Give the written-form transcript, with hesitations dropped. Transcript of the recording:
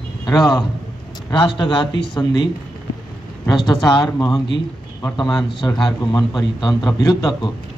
र राष्ट्रघाती सन्धि, भ्रष्टाचार, महँगी, वर्तमान सरकारको मनपरी तन्त्र विरुद्धको।